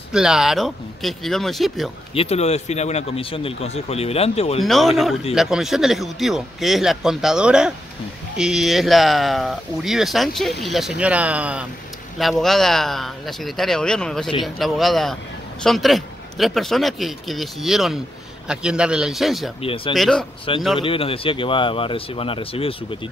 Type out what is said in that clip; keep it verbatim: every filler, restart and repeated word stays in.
Claro, que escribió el municipio. ¿Y esto lo define alguna comisión del Concejo Deliberante o el, el no, no, Ejecutivo? La comisión del Ejecutivo, que es la contadora y es la Uribe Sánchez y la señora, la abogada, la secretaria de gobierno, me parece sí. que es la abogada. Son tres, tres personas que, que decidieron a quién darle la licencia. Bien, Sánchez, Pero no... Sánchez Uribe nos decía que va, va a van a recibir su petitorio.